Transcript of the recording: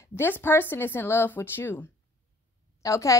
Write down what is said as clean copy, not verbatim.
This person is in love with you. Okay?